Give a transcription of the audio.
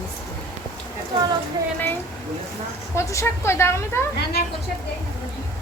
চলো খেয়ে নেই। কচু শাক কই দাওনি তো? না না, কচু শাক দেই না।